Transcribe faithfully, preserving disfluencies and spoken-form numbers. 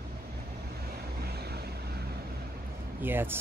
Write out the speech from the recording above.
Yeah, it's